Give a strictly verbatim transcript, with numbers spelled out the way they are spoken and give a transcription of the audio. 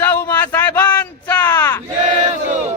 Jijau मासाहेबांचा.